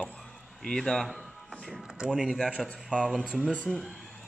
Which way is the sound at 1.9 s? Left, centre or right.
Centre.